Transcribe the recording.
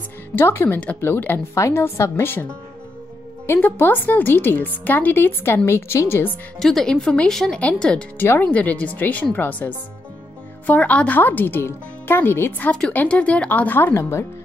Document upload and final submission. In the personal details, candidates can make changes to the information entered during the registration process. For Aadhaar detail, candidates have to enter their Aadhaar number,